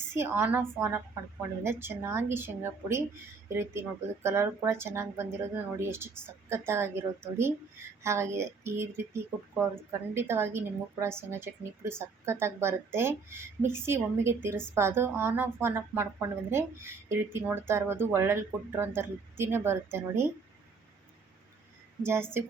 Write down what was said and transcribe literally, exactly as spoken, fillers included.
Mixie on off on off ಮಾಡ್ಕೊಂಡ್ಮೇಲೆ ಚೆನ್ನಾಗಿ ಶೇಂಗಾ ಪುಡಿ ಈ ರೀತಿ ನೋಡ್ಬೋದು. ಕಲರ್ ಕೂಡ ಚೆನ್ನಾಗಿ ಬಂದಿರೋದು ನೋಡಿ, ಎಷ್ಟು ಸಖತ್ತಾಗಿರೋದು ನೋಡಿ. ಹಾಗಾಗಿ ಈ ರೀತಿ ಕುಟ್ಕೊಳ್ಳೋದು ಖಂಡಿತವಾಗಿ ನಿಮಗೂ ಕೂಡ ಶೇಂಗಾ ಚಟ್ನಿ ಪುಡಿ ಸಖತ್ತಾಗಿ ಬರುತ್ತೆ. ಮಿಕ್ಸಿ ಒಮ್ಮೆಗೆ ತಿರ್ಸ್ಬಾರ್ದು, on off on off ಮಾಡ್ಕೊಂಡು ಬಂದರೆ ಈ ರೀತಿ ನೋಡ್ತಾ ಇರ್ಬೋದು, ಒಳ್ಳಲ್ಲಿ ಕುಟ್ಟಿರೋಂಥ ರೀತಿಯೇ ಬರುತ್ತೆ ನೋಡಿ. ಜಾಸ್ತಿ.